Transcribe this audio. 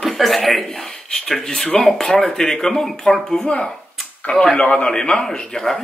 Je te le dis souvent, prends la télécommande, prends le pouvoir. Quand tu l'auras dans les mains, je dirai rien.